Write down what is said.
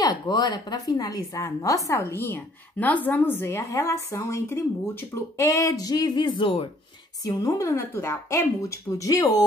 E agora, para finalizar a nossa aulinha, nós vamos ver a relação entre múltiplo e divisor. Se um número natural é múltiplo de